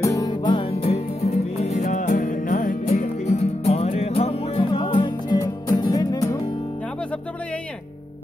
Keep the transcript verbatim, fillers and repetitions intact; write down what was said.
बांधे मीरा नाच की और हम नाचे बिन। यहाँ पे सबसे बड़े यही है।